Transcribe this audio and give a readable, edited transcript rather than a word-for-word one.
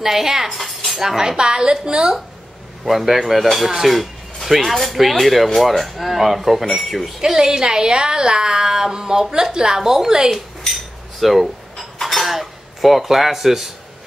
Này ha là phải 3 lít nước. One bag like that with 2, 3, 3 liter of water or coconut juice. Cái ly này á là 1 lít là 4 ly. So four glasses.